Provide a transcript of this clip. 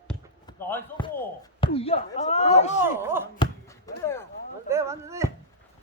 나이스 고. 우야. 아씨. 그래. 맞네, 맞네.